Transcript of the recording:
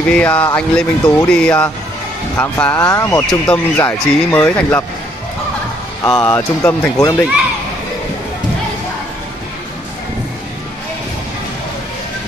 Vì anh Lê Minh Tú đi khám phá một trung tâm giải trí mới thành lập ở trung tâm thành phố Nam Định.